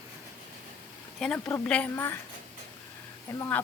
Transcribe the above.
Yan ang problema. May mga